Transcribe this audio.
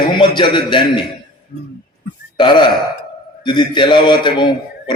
রহমত যাদের দেননি, তারা যদি তেলাওয়াত এবং